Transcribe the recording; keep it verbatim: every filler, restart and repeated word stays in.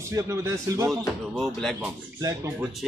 दूसरी आपने बताया सिल्वर वो वो black bomb black वो।